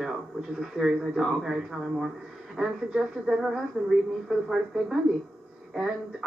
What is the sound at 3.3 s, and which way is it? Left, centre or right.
A man's voice, centre.